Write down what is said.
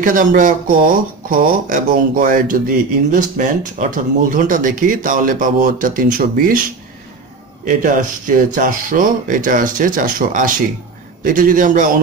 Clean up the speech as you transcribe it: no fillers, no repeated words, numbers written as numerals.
এখানে আমরা ক, খ এবং গ এর যদি ইনভেস্টমেন্ট অর্থাৎ মূলধনটা দেখি তাহলে পাবো এটা 320, এটা আসছে 400, এটা আসছে 480। তো এটা যদি আমরা